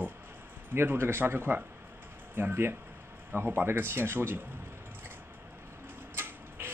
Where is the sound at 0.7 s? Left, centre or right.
Right.